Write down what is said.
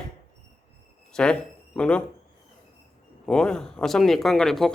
ใส่เบิ่งดู โอ้ย เอาส่ำนี้ก่อนก็ได้พก